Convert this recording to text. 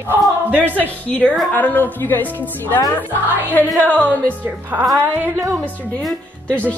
Oh. There's a heater. I don't know if you guys can see that. Hello, Mr. Pie. Hello, Mr. Dude. There's a